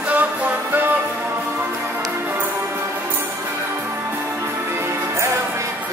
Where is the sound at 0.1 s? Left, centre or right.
Right.